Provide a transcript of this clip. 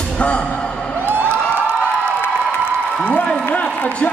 Why not?